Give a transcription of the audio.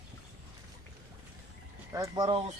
একবার অবস্থা।